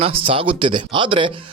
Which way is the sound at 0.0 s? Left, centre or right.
Centre.